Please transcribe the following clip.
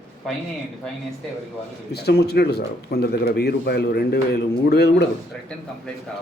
Fine వేయండి. Fine వేస్తే ఎవరికి వాళ్ళు వింటారు. ఇష్టం వచ్చినట్లు సార్. కొందరి దగ్గర 1000 రూపాయలు, 2000, 3000 కూడా. రిటర్న్ కంప్లైంట్ కావాలి.